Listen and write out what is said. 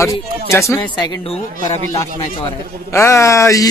Chess में second हूँ, पर अभी लास्ट मैच और है।